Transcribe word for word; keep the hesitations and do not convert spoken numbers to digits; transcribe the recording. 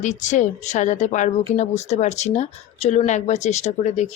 দিচ্ছে, সাজাতে পারবো কি না বুঝতে পারছি না। চলুন একবার চেষ্টা করে দেখি।